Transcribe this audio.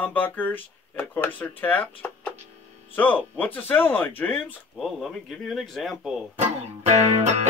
Humbuckers, and of course they're tapped. So, what's it sound like, James? Well, let me give you an example.